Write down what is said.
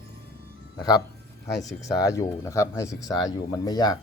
นะครับ ให้ศึกษาอยู่นะครับ ให้ศึกษาอยู่มันไม่ยาก